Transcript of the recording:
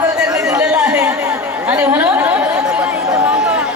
त्यांनी दिलेला आहे आणि म्हणून.